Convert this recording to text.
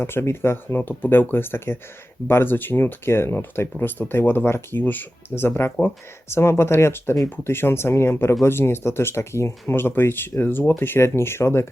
Na przebitkach, no to pudełko jest takie bardzo cieniutkie, no tutaj po prostu tej ładowarki już zabrakło. Sama bateria 4500 mAh, jest to też taki, można powiedzieć, złoty średni środek.